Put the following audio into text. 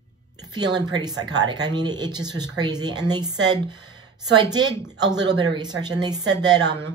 Feeling pretty psychotic. I mean, it just was crazy. And they said, so I did a little bit of research, and they said that